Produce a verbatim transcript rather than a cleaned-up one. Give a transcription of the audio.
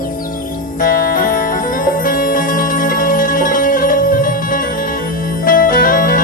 (no speech)